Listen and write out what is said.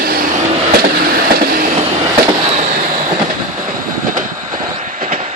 (no speech)